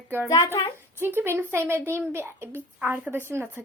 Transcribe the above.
Görmüştüm. Zaten Çünkü benim sevmediğim bir arkadaşım da.